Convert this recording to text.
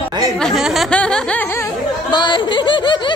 Bye.